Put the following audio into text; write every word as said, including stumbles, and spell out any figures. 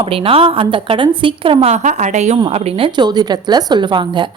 அப்படின்னா அந்த கடன் சீக்கிரமாக அடையும் அப்படின்னு ஜோதிடத்துல சொல்லுவாங்க.